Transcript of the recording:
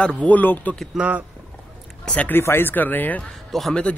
यार वो लोग तो कितना सेक्रीफाइस कर रहे हैं, तो हमें तो।